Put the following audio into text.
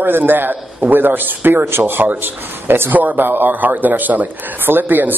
than that with our spiritual hearts. It's more about our heart than our stomach. Philippians